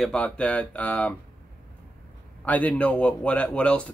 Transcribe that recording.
About that. I didn't know what else to